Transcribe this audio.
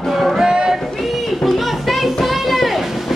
We will not stay silent.